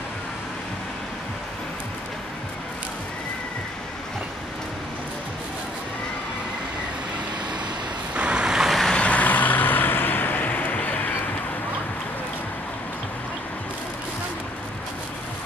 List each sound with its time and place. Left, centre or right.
8.1 s waves: right
8.9 s vehicle: left